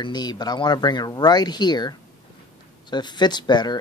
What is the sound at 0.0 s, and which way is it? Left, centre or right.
Speech, centre.